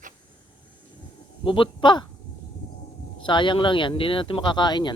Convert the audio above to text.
Bubot pa. Sayang lang yan, hindi na natin makakain yan.